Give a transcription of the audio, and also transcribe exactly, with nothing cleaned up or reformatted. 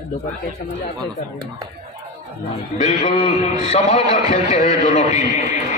बिल्कुल संभल कर खेलते हुए दोनों टीम।